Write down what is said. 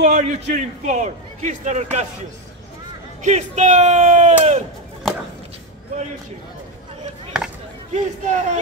Who are you cheering for? Hister or Cassius? Hister! Who are you cheering for? Hister!